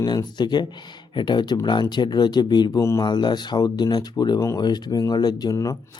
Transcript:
Finance থেকে। এটা হচ্ছে ব্রাঞ্চ হেড রয়েছে বীরভূম, মালদা, সাউথ দিনাজপুর এবং ওয়েস্ট বেঙ্গলের জন্য।